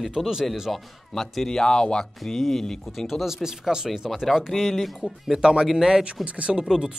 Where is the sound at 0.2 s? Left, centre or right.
Centre.